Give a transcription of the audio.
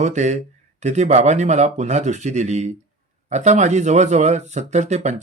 होते, तेथे बाबांनी मला पुन्हा दृष्टी दिली. आता माझी जवळजवळ 70 ते